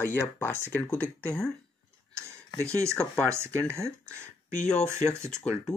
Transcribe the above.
आइए अब part second को देखते हैं। देखिए इसका पार्ट सेकेंड है P of x equal to.